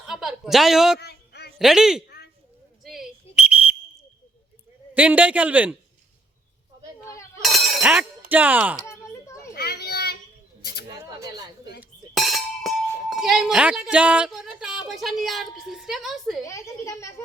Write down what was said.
যাই হোক, রেডি? তিনটাই খেলবেন। একটা, একটা। টাকা পয়সা নেওয়ার সিস্টেম আছে।